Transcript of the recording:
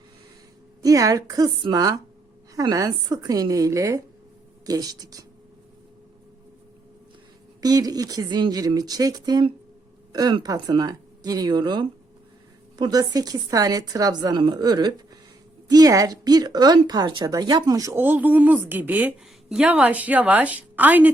Diğer kısma hemen sık iğne ile geçtik. 1 2 zincirimi çektim. Ön patına giriyorum. Burada 8 tane trabzanımı örüp diğer bir ön parçada yapmış olduğumuz gibi yavaş yavaş aynı.